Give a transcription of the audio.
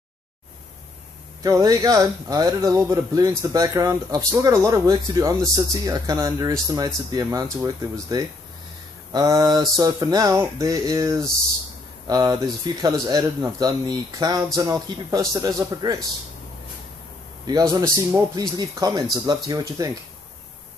Okay, well, there you go. I added a little bit of blue into the background. I've still got a lot of work to do on the city. I kind of underestimated the amount of work that was there. So for now, there's a few colors added, and I've done the clouds, and I'll keep you posted as I progress. If you guys want to see more, please leave comments. I'd love to hear what you think.